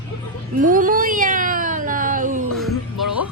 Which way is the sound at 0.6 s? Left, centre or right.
Right.